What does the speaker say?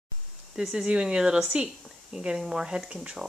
This is you in your little seat. You're getting more head control.